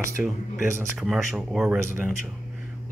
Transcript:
Too, business, commercial, or residential.